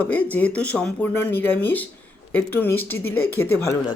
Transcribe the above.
যেহেতু সম্পূর্ণ নিরামিষ, একটু মিষ্টি দিলে খেতে ভালো লাগে।